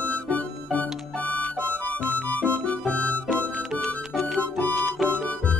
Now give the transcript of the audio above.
(no speech)